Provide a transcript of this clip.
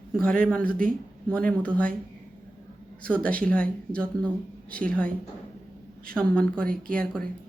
ঘরের মানুষ যদি মনের মতো হয়, শ্রদ্ধাশীল হয়, যত্নশীল হয়, সম্মান করে, কেয়ার করে।